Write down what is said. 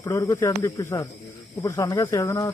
ఇప్పటివరకు సీజన్ తిప్పేశారు. ఇప్పుడు సన్నగా సీజన్.